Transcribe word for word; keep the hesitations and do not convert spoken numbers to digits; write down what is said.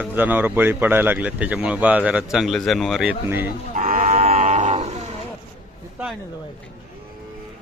जनावर बळी पडायला लागले, त्याच्यामुळे बाजारात चांगलं जनावर येत नाही.